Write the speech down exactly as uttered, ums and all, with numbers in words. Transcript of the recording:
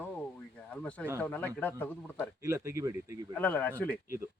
ಈಗ ಆಲ್ಮೋಸ್ಟ್ ಇಂಥವನ್ನೆಲ್ಲ ಗಿಡ ತೆಗೆದು ಬಿಡ್ತಾರೆ. ಇಲ್ಲ, ತೆಗಿಬೇಡಿ, ತೆಗಿಬೇಡಿ. ಅಲ್ಲ ಅಲ್ಲ, ಆಕ್ಚುಲಿ ಇದು.